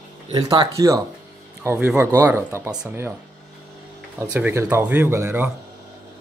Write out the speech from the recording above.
Ele tá aqui, ó, ao vivo agora, ó, tá passando aí, ó. Pra você ver que ele tá ao vivo, galera, ó.